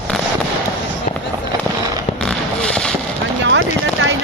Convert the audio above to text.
Thằng nhỏ đi lên đây.